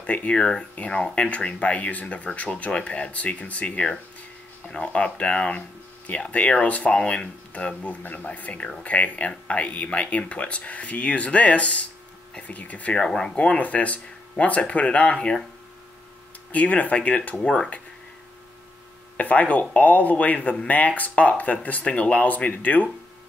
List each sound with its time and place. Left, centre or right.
0.0 s speech: left
0.4 s speech: centre
1.1 s speech: left
12.9 s speech: centre
13.4 s speech: left
16.5 s speech: left
19.1 s speech: left